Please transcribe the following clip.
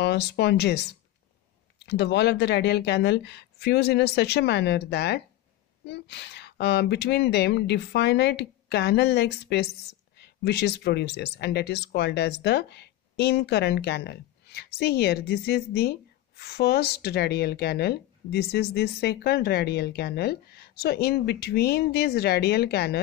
Sponges. The wall of the radial canal fuse in a such a manner that between them definite canal-like space which is produces, and that is called as the incurrent canal. See here, this is the first radial canal, this is the second radial canal. So in between these radial canal,